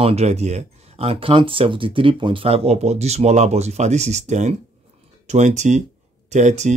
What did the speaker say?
100 here and count 73.5 up or this smaller box. In fact, this is 10, 20, 30,